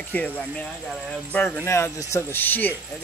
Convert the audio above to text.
Kid like, man, I gotta have a burger now. I just took a shit. I